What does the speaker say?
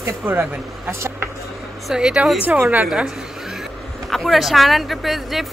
Save করে রাখবেন। So এটা হচ্ছে ওড়নাটা। আপুরা শান এন্টারপ্রাইজে।